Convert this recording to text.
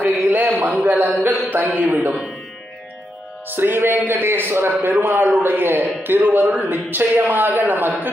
வாழ்க்கையிலே மங்களங்கள் தங்கிவிடும். ஸ்ரீ வெங்கடேஸ்வர பெருமாளுடைய திருவருள் நிச்சயமாக நமக்கு